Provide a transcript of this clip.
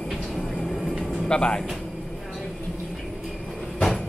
拜拜。